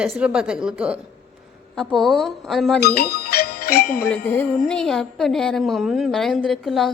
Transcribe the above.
சிவபக்தர்களுக்கு. அப்போது அந்த மாதிரி இருக்கும் பொழுது உன்னை எப்போ நேரமும் மறந்திருக்கலாக.